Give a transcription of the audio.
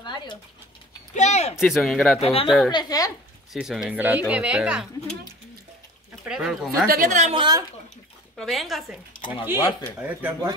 Varios. ¿Qué? Sí son ingratos ustedes. Sí son ingratos sí, que ustedes. Vengan. Si usted viene a mojar, pero véngase. Con aguate.